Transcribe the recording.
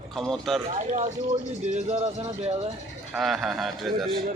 ক্ষমতার। হ্যাঁ হ্যাঁ হ্যাঁ, ড্রেজার।